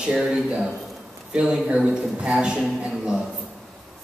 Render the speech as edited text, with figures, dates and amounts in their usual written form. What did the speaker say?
Charity Dove, filling her with compassion and love.